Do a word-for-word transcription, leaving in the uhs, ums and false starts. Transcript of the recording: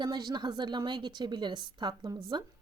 Ganajını hazırlamaya geçebiliriz tatlımızın.